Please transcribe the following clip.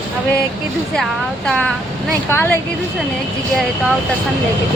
હવે કીધું છે આવતા નહીં, કાલે કીધું છે ને એક જગ્યાએ, તો આવતા સન્ડે કીધું.